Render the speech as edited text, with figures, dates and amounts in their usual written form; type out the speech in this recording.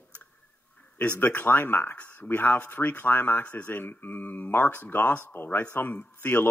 Is the climax. We have three climaxes in Mark's gospel, right? Some theologians